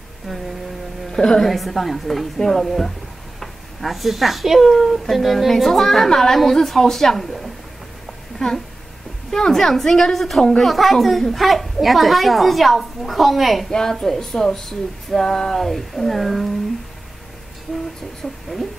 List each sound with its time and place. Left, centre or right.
1.1 s a woman's voice: centre
1.5 s a woman's voice: centre
13.7 s a woman's voice: centre
18.2 s speech: left